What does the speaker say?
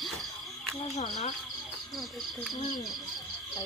Nó rõ nó.